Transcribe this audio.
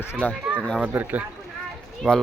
তুমি আমাদেরকে ভালো।